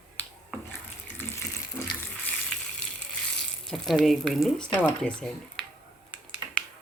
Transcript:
చక్కగా వేగిపోయింది. Stove off చేసేయండి.